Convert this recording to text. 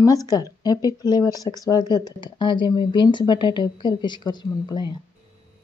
नमस्कार, एपिक फ्लेवर्साक स्वागत. आज आमी बीन्स बटाटे उपकर कशी करचे म्हूण पळया.